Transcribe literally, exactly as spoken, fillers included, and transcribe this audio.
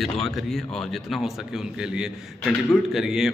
दुआ करिए और जितना हो सके उनके लिए कंट्रीब्यूट करिए।